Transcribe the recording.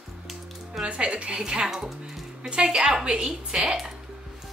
You want to take the cake out? We take it out, we eat it.